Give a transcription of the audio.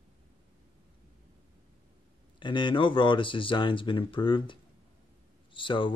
And then overall, this design's been improved. So